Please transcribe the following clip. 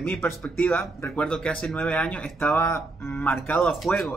Mi perspectiva, recuerdo que hace 9 años estaba marcado a fuego.